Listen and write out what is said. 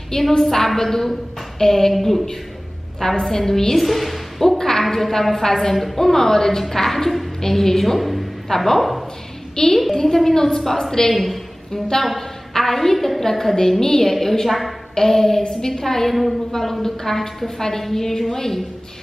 E no sábado, glúteo. Tava sendo isso. O cardio eu tava fazendo uma hora de cardio em jejum, tá bom? E 30 minutos pós-treino. Então, a ida pra academia eu já subtraía no valor do cardio que eu faria em jejum aí.